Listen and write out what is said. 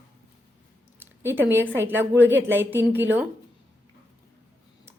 इथं मी एक साईडला गूळ घेतला आहे 3 किलो.